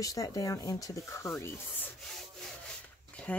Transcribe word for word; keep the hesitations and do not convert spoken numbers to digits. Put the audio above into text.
Push that down into the crease. Okay.